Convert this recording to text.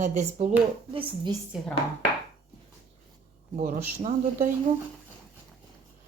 Десь було десь 200 грам. Борошна додаю.